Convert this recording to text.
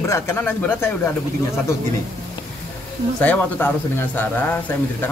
Berat, karena nanti berat saya udah ada buktinya. Satu gini. Saya waktu taaruf dengan Sarah, saya menceritakan.